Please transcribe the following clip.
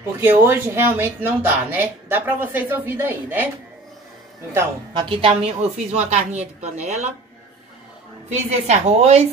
Porque hoje realmente não dá, né? Dá pra vocês ouvir daí, né? Então, aqui tá eu fiz uma carninha de panela. Fiz esse arroz.